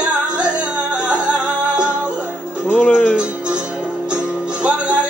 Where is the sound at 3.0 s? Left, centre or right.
Centre.